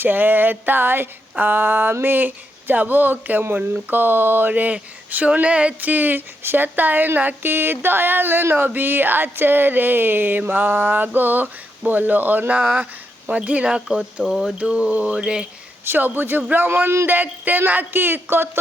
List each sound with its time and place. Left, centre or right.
0.0 s speech: right; by 15.4 s centre
15.8 s speech: right
17.1 s speech: right